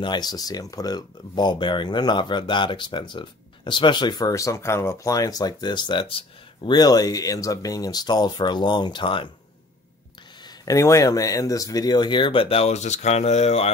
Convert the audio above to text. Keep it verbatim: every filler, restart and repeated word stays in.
Nice to see them put a ball bearing. They're not that expensive, especially for some kind of appliance like this that's really ends up being installed for a long time. Anyway, I'm gonna end this video here, but that was just kind of, I